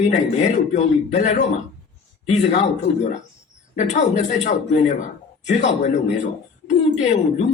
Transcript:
ပေးနိုင်မယ်လို့ပြောပြီးဘယ်လာတော့မှဒီစကားကိုထုတ်ပြောတာ2026တွင်းထဲမှာရွေးကောက်ပွဲလုပ်မယ်ဆိုပူတင်ကိုလူ။